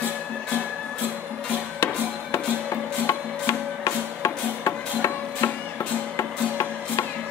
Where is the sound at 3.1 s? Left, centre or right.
Left.